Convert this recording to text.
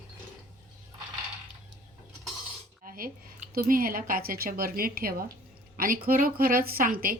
आहे. तुम्ही ह्याला काचेच्या बरणीत ठेवा आणि खरोखरच सांगते.